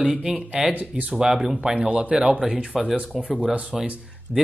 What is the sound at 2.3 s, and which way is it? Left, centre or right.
Speech, right.